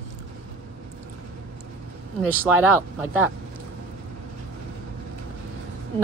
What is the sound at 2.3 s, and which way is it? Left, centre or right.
Speech, centre.